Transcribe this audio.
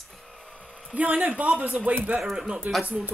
Yeah, I know barbers are way better at not doing small talk.